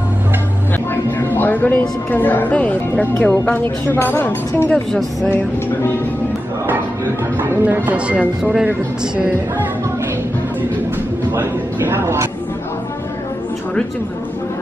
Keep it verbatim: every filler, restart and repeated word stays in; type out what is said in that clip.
얼그레이 시켰는데 이렇게 organic sugar랑 챙겨주셨어요. 오늘 게시한 sorrel 부츠. 저를 찍는 건가요?